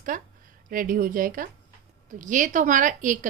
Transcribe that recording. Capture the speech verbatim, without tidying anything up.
का रेडी हो जाएगा। तो ये तो हमारा एक।